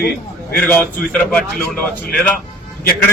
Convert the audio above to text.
మీరు కావచ్చు, ఇతర పార్టీలో ఉండవచ్చు, లేదా ఇంకెక్కడ.